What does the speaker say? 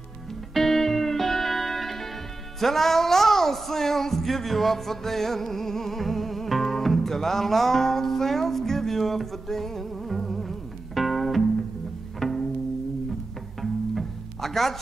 Till I long since give you up for dead. Till I long since give you up for dead. I got.